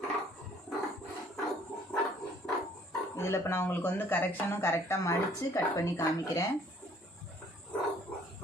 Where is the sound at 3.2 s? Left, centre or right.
Left.